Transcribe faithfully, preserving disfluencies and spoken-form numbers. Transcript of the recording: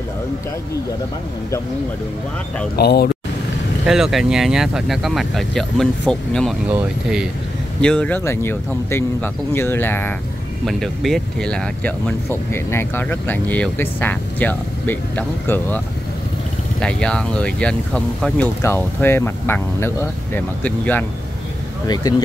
Lợi cái bây giờ nó bán hàng rong ở ngoài đường quá trời luôn. Ồ. Hello cả nhà nha, Thuận đang có mặt ở chợ Minh Phụng nha mọi người. Thì như rất là nhiều thông tin và cũng như là mình được biết thì là chợ Minh Phụng hiện nay có rất là nhiều cái sạp chợ bị đóng cửa là do người dân không có nhu cầu thuê mặt bằng nữa để mà kinh doanh. Vì kinh